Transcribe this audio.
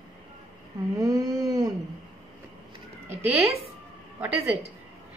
Moon. It is, what is it?